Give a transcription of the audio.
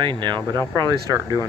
Now, but I'll probably start doing